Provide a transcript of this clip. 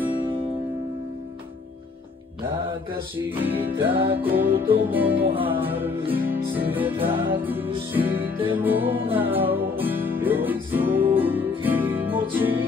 泣かしたこともある。冷たくしてもなお寄り添う気持ち。